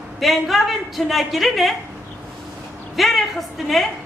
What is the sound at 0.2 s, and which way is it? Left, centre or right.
A woman's voice, centre.